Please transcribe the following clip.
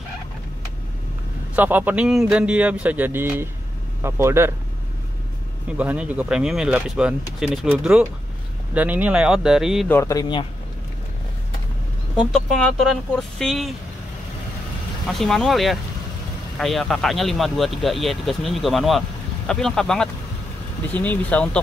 Soft opening dan dia bisa jadi cup holder. Ini bahannya juga premium ya, dilapis bahan jenis bludru. Dan ini layout dari door trimnya. Untuk pengaturan kursi masih manual ya. Kayak kakaknya 523i 39 juga manual. Tapi lengkap banget. Di sini bisa untuk